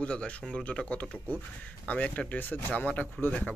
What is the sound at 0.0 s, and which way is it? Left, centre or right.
Speech, left.